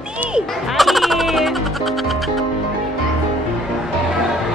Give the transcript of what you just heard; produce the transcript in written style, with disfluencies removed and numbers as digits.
Ayi!